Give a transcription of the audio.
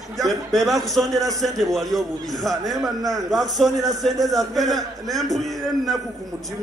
Be bakusondera ssente bwe wali obubi. Naye bannange. Twakusondera ssente zaffe. Ne mpulira ennaku ku mutima.